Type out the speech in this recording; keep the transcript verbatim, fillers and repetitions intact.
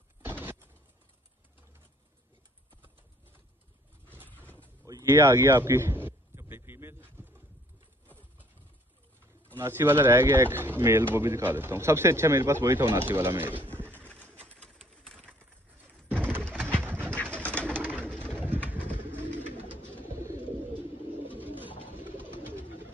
और ये आ गई आपकी चपड़ी फीमेल। उनासी वाला रह गया एक मेल, वो भी दिखा देता हूँ। सबसे अच्छा मेरे पास वही था उनासी वाला मेल।